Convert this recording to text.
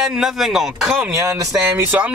Nothing gonna come, you understand me? So I'm